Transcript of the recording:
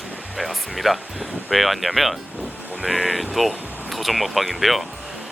왔습니다. 왜 왔냐면 오늘 또 도전 먹방인데요.